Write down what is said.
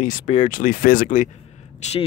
spiritually, physically. She's